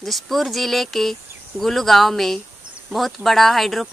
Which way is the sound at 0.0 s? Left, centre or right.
Centre.